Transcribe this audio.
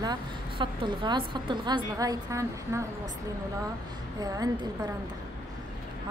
لخط الغاز. خط الغاز لغاية هان إحنا واصلينه عند البرندة.